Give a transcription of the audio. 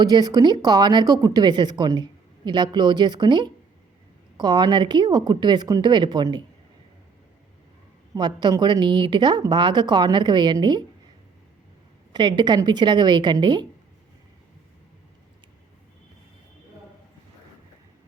చేసుకుని కార్నర్కి ఒక కుట్టు వేసేసుకోండి. ఇలా క్లోజ్ చేసుకుని కార్నర్కి ఒక కుట్టు వేసుకుంటూ వెళ్ళిపోండి. మొత్తం కూడా నీట్గా బాగా కార్నర్కి వేయండి, థ్రెడ్ కనిపించేలాగా వేయకండి.